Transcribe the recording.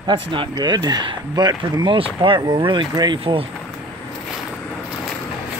That's not good. But for the most part, we're really grateful.